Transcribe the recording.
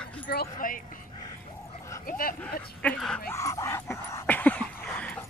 Girl fight. Without much fighting, right?